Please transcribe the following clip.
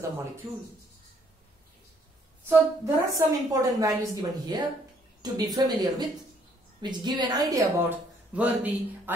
The molecule. So there are some important values given here to be familiar with, which give an idea about where the